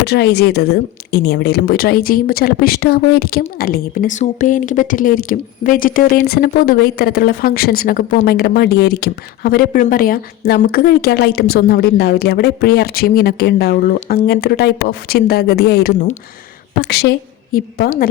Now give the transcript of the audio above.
Try ചെയ്തത്. ഇനി എവിടെയെങ്കിലും പോയി ട്രൈ ചെയ്യുമ്പോൾ ചിലപ്പോൾ ഇഷ്ടമാവുമായിരിക്കും, അല്ലെങ്കിൽ പിന്നെ സൂപ്പേ എനിക്ക് പറ്റില്ലായിരിക്കും. വെജിറ്റേറിയൻസിന് പൊതുവേ ഇത്തരത്തിലുള്ള ഫംഗ്ഷൻസിനൊക്കെ പോകാൻ ഭയങ്കര മടിയായിരിക്കും. അവരെപ്പോഴും പറയാം നമുക്ക് കഴിക്കാനുള്ള ഐറ്റംസ് ഒന്നും അവിടെ ഉണ്ടാവില്ല, അവിടെ എപ്പോഴും ഇറച്ചിയും മീനൊക്കെ ഉണ്ടാവുള്ളൂ, അങ്ങനത്തെ ഒരു ടൈപ്പ് ഓഫ് ചിന്താഗതിയായിരുന്നു. പക്ഷേ ഇപ്പോൾ നല്ല